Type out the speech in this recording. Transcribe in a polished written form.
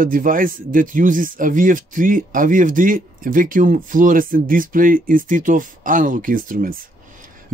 A device that uses a VFD vacuum fluorescent display instead of analog instruments.